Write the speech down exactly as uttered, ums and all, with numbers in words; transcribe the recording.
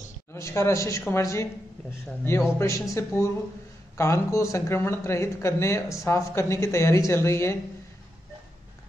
नमस्कार Ashish Kumar ji. Yes sir. ये operation से पूर्व कान को संक्रमण रहित करने, साफ करने की तैयारी चल रही है।